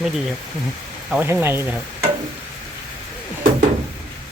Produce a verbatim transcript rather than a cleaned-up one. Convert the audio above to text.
ไม่ดีครับ เอาไว้ข้างในนะครับ